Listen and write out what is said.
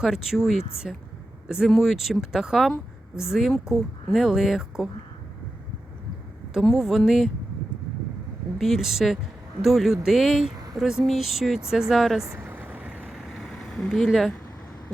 Харчується. Зимуючим птахам взимку нелегко. Тому вони більше до людей розміщуються зараз біля.